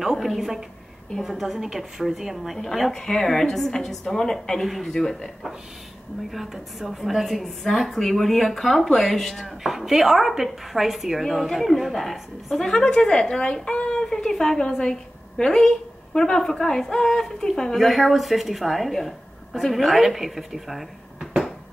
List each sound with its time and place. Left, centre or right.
0.0 s a woman's voice: centre
6.3 s a woman's voice: centre; by 14.0 s left
14.0 s a woman's voice: centre